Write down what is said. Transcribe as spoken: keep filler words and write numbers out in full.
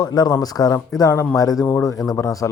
എല്ലാവർക്കും നമസ്കാരം. ഇതാണ് മരുതിമൂട് എന്ന് പറഞ്ഞ സ്ഥലം.